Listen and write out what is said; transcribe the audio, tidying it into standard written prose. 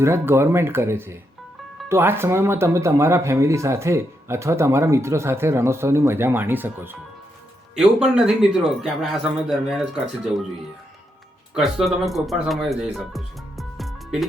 Gujarat government કરે છે. તો આ જ સમયમાં તમે તમારા ફેમિલી સાથે અથવા તમારા મિત્રો સાથે રણોત્સવની મજા માણી શકો છો. એવું પણ નથી મિત્રો કે આપણે આ સમય દરમિયાન જ કચ્છ જવું જોઈએ. કચ્છ તો તમે કોઈ પણ સમયે જઈ શકો છો. પેલી.